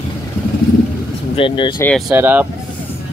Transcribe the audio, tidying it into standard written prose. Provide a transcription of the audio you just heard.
Some vendors here set up.